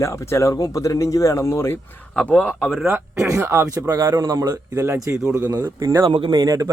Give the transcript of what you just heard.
അപ്പോൾ ചിലവർക്ക് 32 ഇഞ്ച് വേണമെന്ന് പറയും. അപ്പോൾ അവരുടെ ആവശ്യപ്രകാരമാണ് നമ്മൾ ഇതെല്ലാം ചെയ്തു കൊടുക്കുന്നത്. പിന്നെ നമുക്ക് മെയിനായിട്ട്